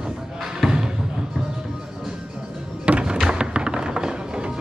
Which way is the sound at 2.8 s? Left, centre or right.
Right.